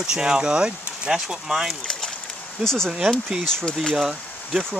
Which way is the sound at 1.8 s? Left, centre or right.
Centre.